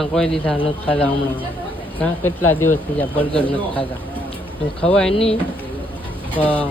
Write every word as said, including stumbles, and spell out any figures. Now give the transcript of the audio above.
કોઈ દીધા નથી ખાધા હમણાં. કાં કેટલા દિવસ થઈ ગયા બર્ગર નથી ખાધા. ખવાય નહીં. પણ.